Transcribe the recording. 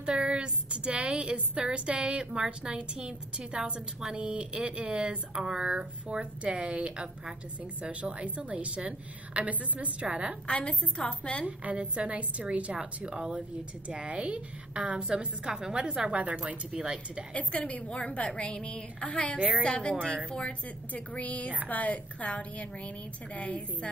Panthers. Today is Thursday, March 19th, 2020. It is our fourth day of practicing social isolation. I'm Mrs. Mistretta. I'm Mrs. Kaufman. And it's so nice to reach out to all of you today. So Mrs. Kaufman, what is our weather going to be like today? It's going to be warm but rainy. A high of 74 degrees, but cloudy and rainy today. Crazy.